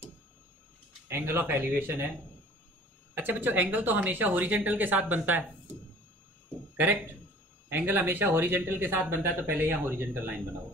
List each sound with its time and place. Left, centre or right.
1.0 s speech: right
3.2 s speech: right
7.7 s speech: right